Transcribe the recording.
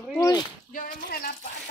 Uy. Yo me mojé la pata.